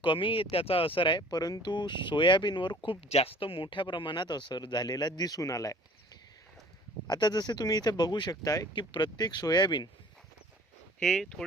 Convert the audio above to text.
कमी त्याचा असर आहे, परंतु सोयाबीनवर खूप जास्त मोठ्या प्रमाणात असर झालेला दिसून आला आहे. आता जसे तुम्ही इथे बघू शकताय की प्रत्येक सोयाबीन हे थोडे.